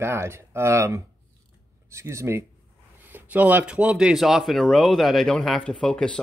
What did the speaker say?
Bad. Excuse me. So I'll have 12 days off in a row that I don't have to focus